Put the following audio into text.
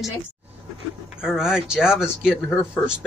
All right, Java's getting her first.